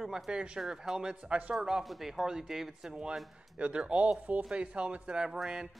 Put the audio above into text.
My fair share of helmets. I started off with a Harley Davidson one. They're all full face helmets that I've ran.